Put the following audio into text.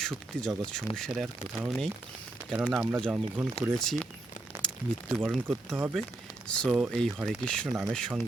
শক্তি জগৎ সংসারে আর কোথাও নেই। কেননা আমরা জন্মগ্রহণ করেছি, মৃত্যুবরণ করতে হবে। সো এই হরে কৃষ্ণ নামের সঙ্গে।